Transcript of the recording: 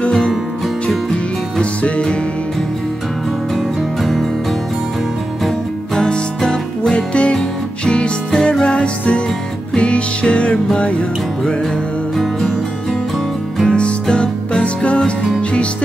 Go to people say. Bus stop waiting, she's there I stay. Please share my umbrella. Bus stop, bus goes, she's